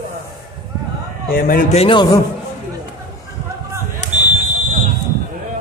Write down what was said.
É, mas não tem não, viu?